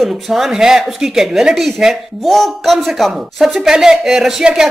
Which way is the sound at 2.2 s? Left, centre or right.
Centre.